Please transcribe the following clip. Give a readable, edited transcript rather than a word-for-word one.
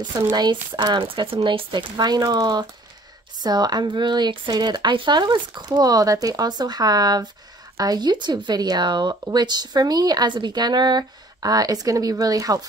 Some nice, it's got some nice thick vinyl. So I'm really excited. I thought it was cool that they also have a YouTube video, which for me as a beginner is going to be really helpful.